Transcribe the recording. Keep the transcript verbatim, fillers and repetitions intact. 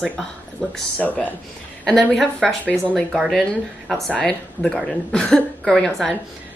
Like, oh, it looks so good. And then we have fresh basil in the garden outside, the garden, growing outside.